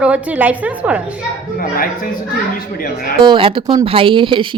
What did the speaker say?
হচ্ছে life science পড়াস? না, life science হচ্ছে ইংলিশ মিডিয়াম। তো এতক্ষণ ভাইয়ের।